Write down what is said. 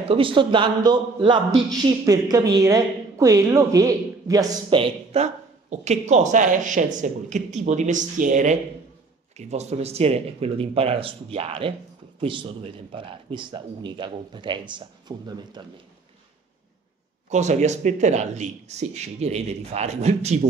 Ecco, vi sto dando l'ABC per capire quello che vi aspetta o che cosa è scienze politiche, che tipo di mestiere, perché il vostro mestiere è quello di imparare a studiare, questo dovete imparare, questa unica competenza fondamentalmente. Cosa vi aspetterà lì se sceglierete di fare quel tipo